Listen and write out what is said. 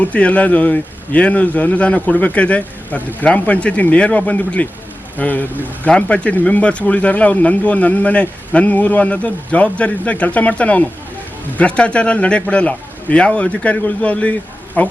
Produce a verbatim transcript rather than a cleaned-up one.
ಪೂರ್ತಿ ಎಲ್ಲ ಏನು ಅನುದಾನ ಕೊಡಬೇಕಾಗಿದೆ ಅದು ಗ್ರಾಮ ಪಂಚಾಯತಿ ನೇರವಾಗಿ ಬಂದುಬಿಡಲಿ. ಗ್ರಾಮ ಪಂಚಾಯತಿ ಮೆಂಬರ್ಸ್ಗಳಿದಾರಲ್ಲ, ಅವ್ರು ನಂದು, ನನ್ನ ಮನೆ, ನನ್ನ ಊರು ಅನ್ನೋದು ಜವಾಬ್ದಾರಿಯಿಂದ ಕೆಲಸ ಮಾಡ್ತಾನೆ ಅವನು. ಭ್ರಷ್ಟಾಚಾರ ಅಲ್ಲಿ ನಡೆಯಕ್ಕೆ ಬಿಡಲ್ಲ. ಯಾವ ಅಧಿಕಾರಿಗಳಿಗೂ ಅಲ್ಲಿ.